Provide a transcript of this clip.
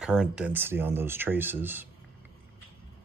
Current density on those traces.